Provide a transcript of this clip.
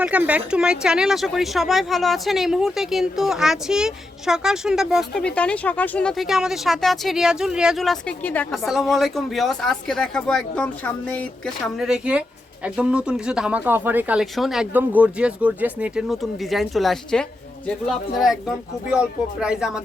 Welcome back to my channel. আশা করি সবাই ভালো আছেন। এই মুহূর্তে কিন্তু আছি সকাল সন্ধ্যা বস্ত্রবিতানে। সকাল সন্ধ্যা থেকে আমাদের সাথে আছে রিয়াজুল। রিয়াজুল, আজকে কি দেখাবো? আসসালামু আলাইকুম ভিউয়ার্স, আজকে দেখাবো একদম সামনে ঈদকে সামনে রেখে একদম নতুন কিছু ধামাকা অফারের কালেকশন। একদম গর্জিয়াস গর্জিয়াস নেটের নতুন ডিজাইন চলে আসছে, যেগুলো আপনারা একদম খুবই অল্প প্রাইসে আমাদের।